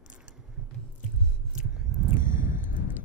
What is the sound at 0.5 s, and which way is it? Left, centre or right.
Biting, right.